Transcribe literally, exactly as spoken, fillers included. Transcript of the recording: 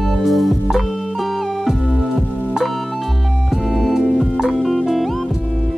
(no speech)